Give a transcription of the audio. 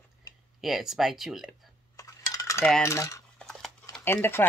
Yeah, it's by Tulip. Then in the